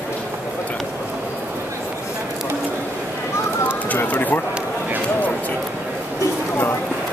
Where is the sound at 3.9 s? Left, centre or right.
Left.